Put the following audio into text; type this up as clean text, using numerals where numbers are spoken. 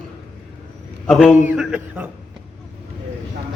এবং।